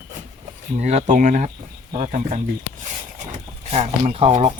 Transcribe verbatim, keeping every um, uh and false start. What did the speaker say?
ทีนี้ก็ตรงแล้วนะครับ แล้วก็ทำการบีบ ข้างให้มันเข้าล็อก